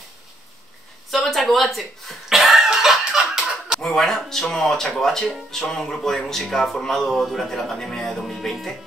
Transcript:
Somos Chacovache. Muy buenas, somos Chacovache, somos un grupo de música formado durante la pandemia de 2020.